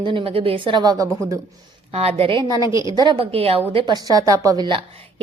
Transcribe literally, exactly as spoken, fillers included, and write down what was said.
ನಿಮಗೆ ಬೇಸರವಾಗಬಹುದು. ಆದರೆ ನನಗೆ ಇದರ ಬಗ್ಗೆ ಯಾವುದೇ ಪಶ್ಚಾತ್ತಾಪವಿಲ್ಲ.